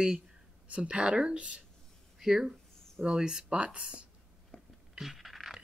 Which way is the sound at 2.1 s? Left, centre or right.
Centre.